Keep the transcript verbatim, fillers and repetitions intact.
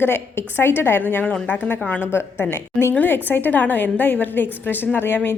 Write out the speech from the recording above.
Excited ആയിരുന്നു ഞങ്ങൾ ഉണ്ടാക്കുന്ന കാണുമ്പോൾ തന്നെ. നിങ്ങളും എക്സൈറ്റഡ് ആണോ? എന്താ ഇവരുടെ എക്സ്പ്രഷൻ അറിയാൻ വേണ്ടി.